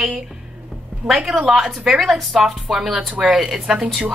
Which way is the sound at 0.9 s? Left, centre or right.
Right.